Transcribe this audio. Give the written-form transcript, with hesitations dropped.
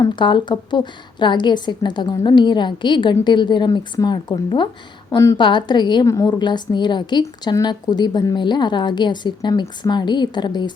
ಒಂದು ಕಾಲು ಕಪ್ಪು ರಾಗಿ ಹಸಿಟ್ಟನ್ನ ತಗೊಂಡು ನೀರು ಹಾಕಿ ಗಂಟಿಲ್ದಿರ ಮಿಕ್ಸ್ ಮಾಡಿಕೊಂಡು ಒಂದು ಪಾತ್ರೆಗೆ 3 ಗ್ಲಾಸ್ ನೀರು ಹಾಕಿ ಚೆನ್ನಾಗಿ ಕುದಿ ಬಂದಮೇಲೆ ಆ ರಾಗಿ ಹಸಿಟ್ಟನ್ನ ಮಿಕ್ಸ್ ಮಾಡಿ ಈ ಥರ.